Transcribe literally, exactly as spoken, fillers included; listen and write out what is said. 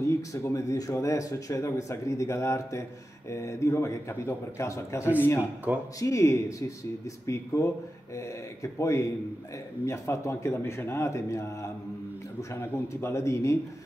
X, come ti dicevo adesso, eccetera, questa critica d'arte eh, di Roma che capitò per caso a casa Di mia. spicco. Sì, sì, sì, di spicco, eh, che poi eh, mi ha fatto anche da mecenate, mi ha, mh, Luciana Conti Palladini.